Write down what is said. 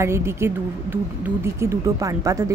আর এদিকে দুদিকে দুটো পান পাতা।